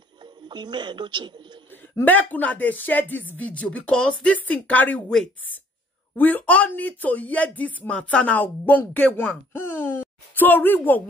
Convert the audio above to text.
Queen May Edochie. Make una dey share this video because this thing carry weight. We all need to hear this matter now. Ogbonge one. Tori wo.